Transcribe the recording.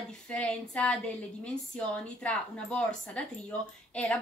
La differenza delle dimensioni tra una borsa da trio e la